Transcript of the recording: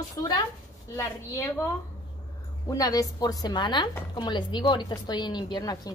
Hermosura, la riego una vez por semana. Como les digo, ahorita estoy en invierno aquí en